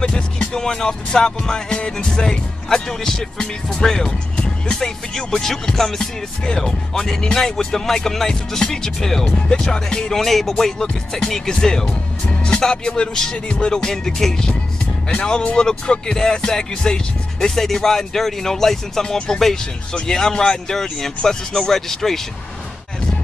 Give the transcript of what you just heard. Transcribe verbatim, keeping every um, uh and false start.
Just keep doing off the top of my head and say, I do this shit for me for real. This ain't for you, but you could come and see the skill. On any night with the mic, I'm nice with the speech appeal. They try to hate on A, but wait, look, his technique is ill. So stop your little shitty little indications and all the little crooked ass accusations. They say they riding dirty, no license, I'm on probation. So yeah, I'm riding dirty, and plus it's no registration.